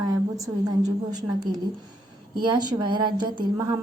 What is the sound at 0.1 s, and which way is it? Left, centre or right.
A woman's voice, centre.